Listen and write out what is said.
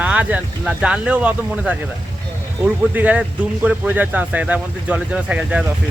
না জানলেও অত মনে থাকে না, ওর উপর দিয়ে গেলে দুম করে পড়ে যাওয়ার চান্স থাকে, তার মধ্যে জলের জন্য সাইকেল চালাতে অসুবিধা।